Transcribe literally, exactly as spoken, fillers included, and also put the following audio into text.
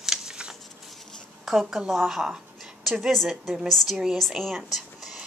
Kokolaha to visit their mysterious aunt.